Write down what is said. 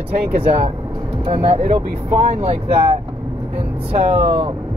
Tank is at, and that it'll be fine like that until